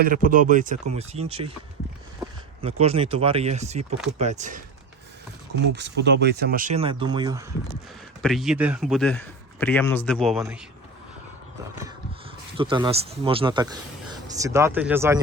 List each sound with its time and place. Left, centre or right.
0.0 s speech: right
2.6 s speech: centre
5.7 s speech: right; by 7.4 s centre
8.2 s a man's voice: centre
12.7 s speech: centre